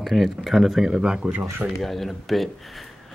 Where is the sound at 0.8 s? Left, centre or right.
Centre.